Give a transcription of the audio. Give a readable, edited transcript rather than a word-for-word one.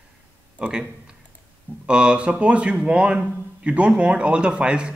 Okay. Suppose you don't want all the files